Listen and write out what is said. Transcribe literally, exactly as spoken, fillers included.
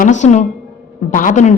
మనసును బాధ నుండి.